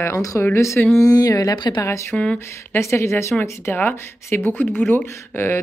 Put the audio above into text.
Entre le semis, la préparation, la stérilisation, etc. C'est beaucoup de boulot.